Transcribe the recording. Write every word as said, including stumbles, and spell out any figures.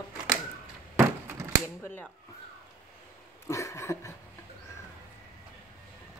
เห็นเพิ่นแล้ว